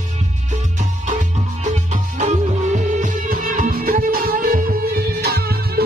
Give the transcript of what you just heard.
(no speech)